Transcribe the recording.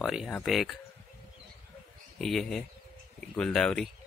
और यहाँ पे एक ये है गुलदावरी।